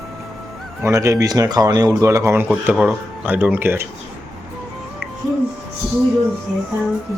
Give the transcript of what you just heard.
অনেকে বিছনায় খাওয়া নিয়ে উল্টোপাল্টা কমেন্ট করতে পারো, I don't care. We don't care, কারণ।